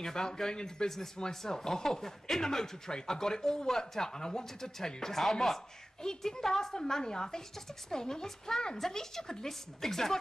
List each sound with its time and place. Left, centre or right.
0.0 s speech: centre